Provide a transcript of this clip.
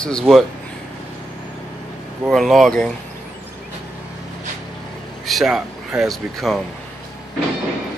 This is what Gordon Logging shop has become.